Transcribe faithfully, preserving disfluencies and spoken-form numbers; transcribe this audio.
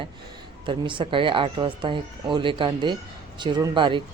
तर मी सकाळी आठ वाजता हे ओले कांदे चिरून बारीक.